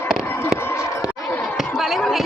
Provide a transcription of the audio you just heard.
భలే.